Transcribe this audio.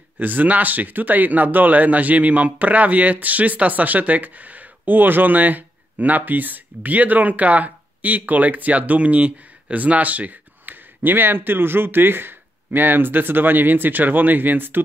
z naszych. Tutaj na dole, na ziemi mam prawie 300 saszetek ułożone napis Biedronka i kolekcja Dumni z naszych. Nie miałem tylu żółtych, miałem zdecydowanie więcej czerwonych, więc